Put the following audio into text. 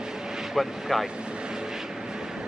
Quando cai.